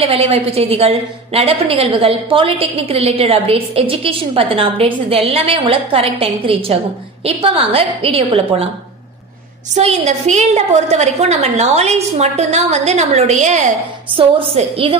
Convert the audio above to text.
வேலைவாய்ப்பு செய்திகள், நடப்பு நிகழ்வுகள், polytechnic related updates, education பத்தின அப்டேட்ஸ், இது எல்லாமே உங்களுக்கு கரெக்ட் டைம்க்கு ரீச் ஆகும். இப்போ வாங்க வீடியோக்குள்ள போலாம். ஸோ இந்த ஃபீல்டை பொறுத்த வரைக்கும் நம்ம நாலேஜ் மட்டும்தான் வந்து நம்மளுடைய சோர்ஸ். இது.